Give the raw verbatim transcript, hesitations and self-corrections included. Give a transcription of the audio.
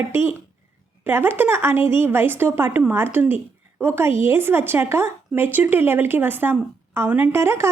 కాబట్టి ప్రవర్తన అనేది వయసుతో పాటు మారుతుంది. ఒక ఏజ్ వచ్చాక మెచ్యూరిటీ లెవెల్కి వస్తాము. అవునంటారా?